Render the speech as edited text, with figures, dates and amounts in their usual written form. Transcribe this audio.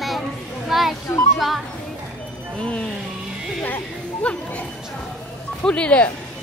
Like you drop it. Who did that?